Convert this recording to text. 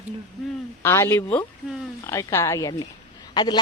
Olive అవన్నీ అది.